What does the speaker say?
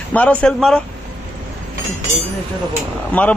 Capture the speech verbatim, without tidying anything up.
মারো সেলফ মারো মারো।